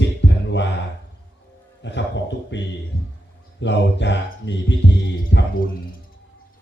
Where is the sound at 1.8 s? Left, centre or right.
Left.